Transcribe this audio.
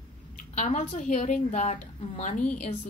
I'm also hearing that money is